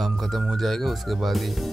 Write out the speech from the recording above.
काम ख़त्म हो जाएगा उसके बाद ही।